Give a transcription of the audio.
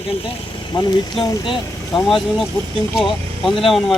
ఎందుకంటే మనం ఇట్లా ఉంటే సమాజంలో గుర్తింపు పొందలేమన్నమాట.